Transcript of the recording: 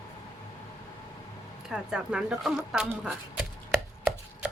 ค่ะ จากนั้นเราก็มาตำค่ะ